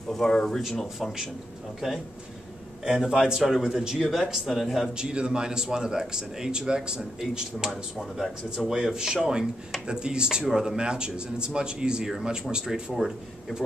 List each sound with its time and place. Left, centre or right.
0.2 s speech: centre
0.9 s speech: centre
2.8 s speech: centre
4.9 s speech: centre